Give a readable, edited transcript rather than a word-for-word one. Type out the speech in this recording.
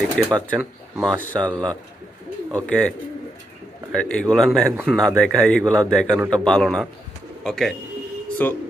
দেখতে পাচ্ছেন, মাশাআল্লাহ। ওকে, আর এগুলা না দেখায়, এগুলা দেখানোটা ভালো না। ওকে, সো।